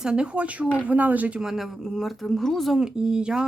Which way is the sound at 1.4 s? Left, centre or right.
Centre.